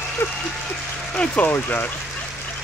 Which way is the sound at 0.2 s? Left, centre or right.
Left.